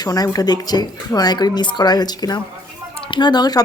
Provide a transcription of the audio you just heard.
সোনাই উঠে দেখছে সোনাই করে মিস করা হয়েছে কিনা। না, তোমাকে সব।